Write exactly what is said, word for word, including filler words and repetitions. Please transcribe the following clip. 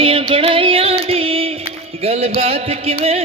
बनाइयां दी गलबात किवें।